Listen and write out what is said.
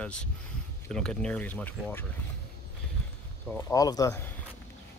They don't get nearly as much water. So all of the